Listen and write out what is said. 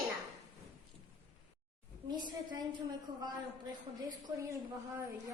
Мій святенький Миколаю, приходи скоріш, благаю.